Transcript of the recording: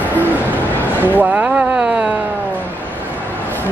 Wow!